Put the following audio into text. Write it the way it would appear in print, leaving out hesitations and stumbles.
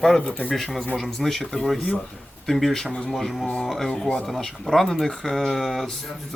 Попереду, тим більше ми зможемо знищити ворогів, тим більше ми зможемо евакуювати наших поранених з